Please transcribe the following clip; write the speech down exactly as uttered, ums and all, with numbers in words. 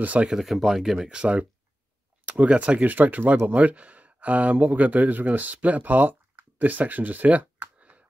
the sake of the combined gimmick. So we're gonna take him straight to robot mode. Um, what we're gonna do is we're gonna split apart this section just here.